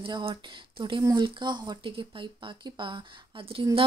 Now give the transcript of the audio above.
ಅಂದರೆ ತೊಡೆ ಮೂಲಕ ಹೊಟ್ಟೆಗೆ ಪೈಪ್ ಹಾಕಿ ಅದರಿಂದ.